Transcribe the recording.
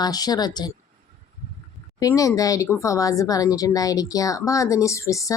പിന്നെ എന്തായിരിക്കും ഫവാസ് പറഞ്ഞിട്ടുണ്ടായിരിക്കുക? ബാദ നിസ്ഫി.